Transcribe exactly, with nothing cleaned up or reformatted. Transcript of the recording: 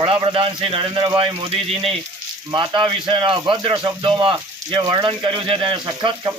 વડાપ્રધાન શ્રી નરેન્દ્રભાઈ મોદીજીની માતા વિશેના અભદ્ર શબ્દોમાં જે વર્ણન કર્યું છે તેને સખત.